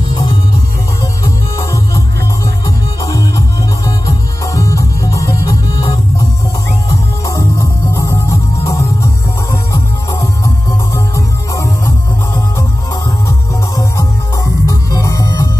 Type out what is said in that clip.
(no speech)